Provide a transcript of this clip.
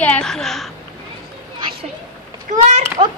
Klaar?